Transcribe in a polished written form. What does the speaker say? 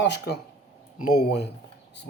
Новая.